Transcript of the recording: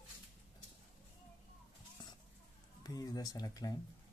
B is the select line.